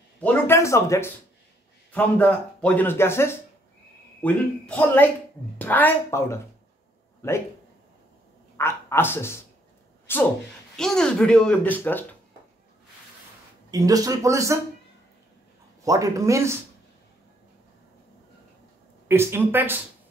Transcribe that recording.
Pollutants objects from the poisonous gases will fall like dry powder, like ashes. So, in this video we have discussed industrial pollution, what it means, its impacts.